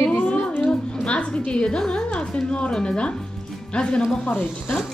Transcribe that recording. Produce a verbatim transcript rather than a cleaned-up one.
Yedingizmi? Yo'q, yo'q. Man ozgincha yedim, ozgina norinidan. Ozgina mohora ichdim.